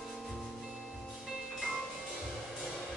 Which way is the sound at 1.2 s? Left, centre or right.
Centre.